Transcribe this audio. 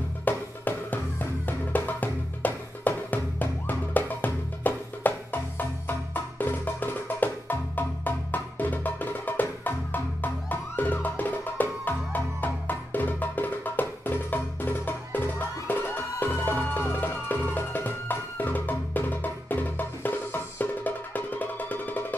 (no speech)